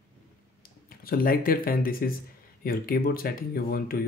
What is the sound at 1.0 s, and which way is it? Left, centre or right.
Speech, left.